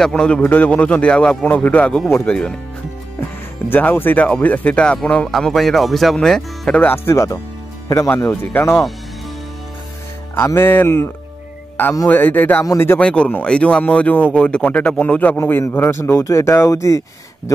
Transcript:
ଆପଣ ଯେଉଁ ଭିଡ଼ିଓ ଯେଉଁ ବନାଉଛନ୍ତି, ଆଉ ଆପଣ ଭିଡ଼ିଓ ଆଗକୁ ବଢ଼ିପାରିବନି। ଯାହା ହଉ, ସେଇଟା ଆପଣ ଆମ ପାଇଁ ଏଇଟା ଅଭିଶାପ ନୁହେଁ, ସେଇଟା ଗୋଟେ ଆଶୀର୍ବାଦ, ସେଇଟା ମାନି ନେଉଛି। କାରଣ ଆମେ ଏଇଟା ଆମ ନିଜ ପାଇଁ କରୁନୁ। ଏଇ ଯେଉଁ ଆମ ଯେଉଁ କଣ୍ଟେଣ୍ଟଟା ବନାଉଛୁ, ଆପଣଙ୍କୁ ଇନଫର୍ମେସନ୍ ଦେଉଛୁ, ଏଇଟା ହେଉଛି।